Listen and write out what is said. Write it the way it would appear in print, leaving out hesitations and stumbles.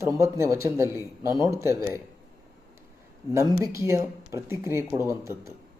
9ನೇ ವಚನದಲ್ಲಿ ನಾವು ನೋಡ್ತೇವೆ, ನಂಬಿಕೆಯ ಪ್ರತಿಕ್ರಿಯೆ ಕೊಡುವಂಥದ್ದು.